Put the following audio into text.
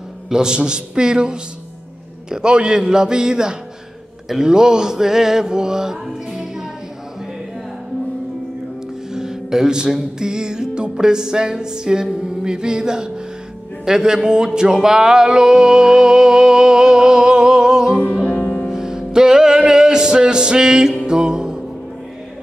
Los suspiros que doy en la vida te los debo a ti. El sentir tu presencia en mi vida es de mucho valor. Te necesito.